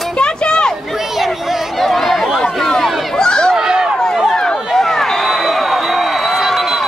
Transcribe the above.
Catch it!